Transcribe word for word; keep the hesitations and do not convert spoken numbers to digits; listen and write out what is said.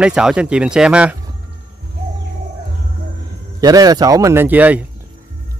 Lấy sổ cho anh chị mình xem ha. Dạ đây là sổ mình anh chị ơi.